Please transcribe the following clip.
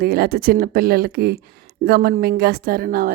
లేకపోతే చిన్నపిల్లలకి గమ్మున మింగేస్తారు నా.